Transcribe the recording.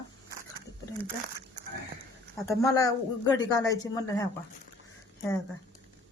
खालीपर्यंत. आता मला घडी घालायची म्हणलं, ह्या का, ह्या का.